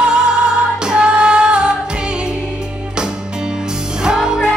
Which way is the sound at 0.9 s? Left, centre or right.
Centre.